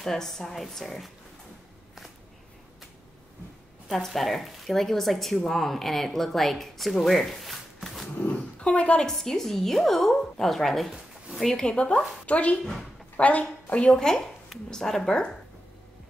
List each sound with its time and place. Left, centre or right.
0.0 s speech: centre
3.9 s speech: centre
8.4 s dog: left
9.0 s speech: centre
11.6 s a woman's voice: left
13.8 s speech: centre